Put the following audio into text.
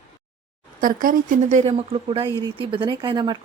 ತರಕಾರಿ ತಿನ್ನದೇ ಇರೋ ಮಕ್ಕಳು ಕೂಡ ಈ ರೀತಿ ಬದನೆಕಾಯಿನ ಮಾಡ್ಕೊಂಡು.